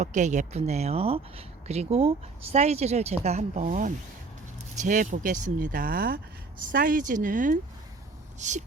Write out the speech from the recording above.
이렇게 예쁘네요. 그리고 사이즈를 제가 한번 재 보겠습니다. 사이즈는